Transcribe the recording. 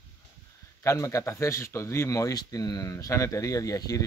Κάνουμε καταθέσεις στο Δήμο ή σαν εταιρεία διαχείρισης.